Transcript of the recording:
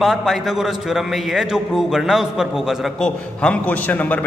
बात Pythagoras theorem में ये है, जो प्रूव करना है उस पर फोकस रखो। हम क्वेश्चन नंबर।